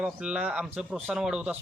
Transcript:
आपल्याला आमचं प्रोत्साहन वाढवत असतो.